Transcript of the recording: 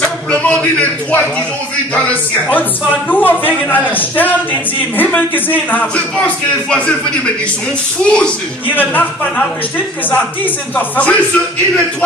Simplement d'une étoile qu'ils ont vue dans le ciel. Und zwar nur wegen einem Stern, den sie im Himmel gesehen haben. Je pense que les voisins vont dire, mais ils sont fous, ces gens. Ihre Nachbarn haben bestimmt gesagt, die sind doch verrückt. Juste une étoile.